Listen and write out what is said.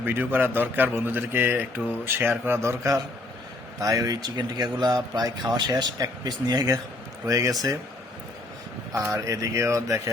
Video করা দরকার, বন্ধুদেরকে একটু শেয়ার করা দরকার। তাই ওই চিকেন টিক্কাগুলা প্রায় খাওয়া শেষ, এক পিস নিয়ে রয়ে গেছে। আর এদিকেও দেখেন।